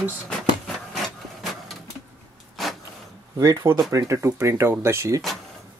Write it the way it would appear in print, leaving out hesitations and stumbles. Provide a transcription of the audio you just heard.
Wait for the printer to print out the sheet.